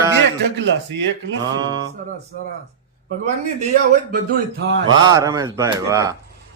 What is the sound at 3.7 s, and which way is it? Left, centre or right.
A man's voice, right.